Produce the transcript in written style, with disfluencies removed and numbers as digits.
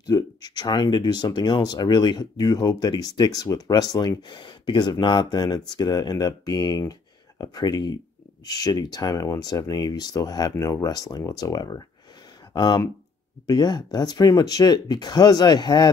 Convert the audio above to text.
trying to do something else. I really do hope that he sticks with wrestling, because if not, then it's going to end up being a pretty shitty time at 170 if you still have no wrestling whatsoever. But yeah, that's pretty much it. Because I had